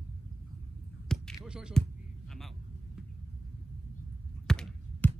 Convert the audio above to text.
Short, short, short. I'm out.